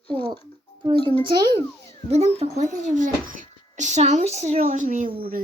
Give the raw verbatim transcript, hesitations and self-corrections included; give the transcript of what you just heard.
О, пройдемо цей, будемо проходити вже самий сложный уровень.